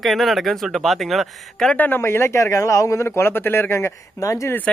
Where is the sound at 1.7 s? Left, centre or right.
Left.